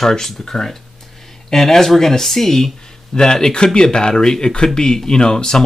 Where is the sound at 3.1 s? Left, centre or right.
Centre.